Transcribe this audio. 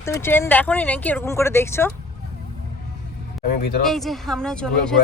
তুমি ট্রেন দেখোনি নাকি এরকম করে দেখছো? আমি ভিতরে এই যে আমরা চলে।